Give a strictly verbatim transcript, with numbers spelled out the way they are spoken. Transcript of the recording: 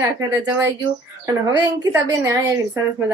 ઘરે જવાઈ ગયું અને હવે અંકિતા બેને અહીંયા આવીને સરસ મજા.